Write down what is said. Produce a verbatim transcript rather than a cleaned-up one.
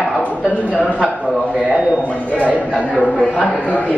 Bảo cũng tính cho nó thật và gọn ghẽ để mà mình có thể mình tận dụng được hết những cái.